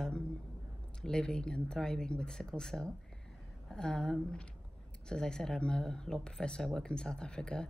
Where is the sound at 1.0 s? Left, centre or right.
Centre.